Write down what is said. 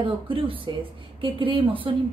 Cruces que creemos son